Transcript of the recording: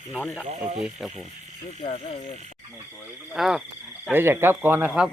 นอนนี่ละ โอเคครับผม เอาเดี๋ยวจะกลับก่อนนะครับ